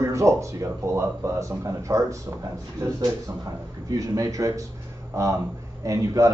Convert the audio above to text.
Your results. You got to pull up some kind of charts, some kind of statistics, some kind of confusion matrix, and you've got